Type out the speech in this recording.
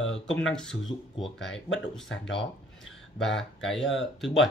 công năng sử dụng của cái bất động sản đó. Và cái thứ bảy.